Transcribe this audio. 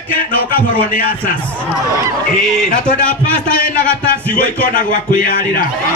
Na ũkaborwo nĩ asas. Na twendaga pasta ĩna gata ciugo ikona gwa kwĩyarĩra.